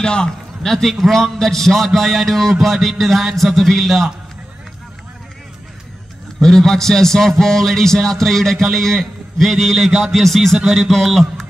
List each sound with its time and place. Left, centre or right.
0.0 s a man's voice: centre
6.4 s a man's voice: centre